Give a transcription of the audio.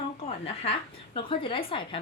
น้องก่อนนะคะ เราค่อยจะได้ใส่แพม